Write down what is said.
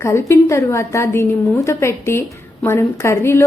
కలిపిన తర్వాత దీన్ని మూత పెట్టి మనం కర్రీలో